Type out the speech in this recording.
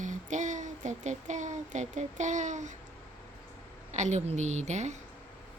จ้า จ้า จ้า จ้า จ้า จ้า จ้า อารมณ์ดีนะ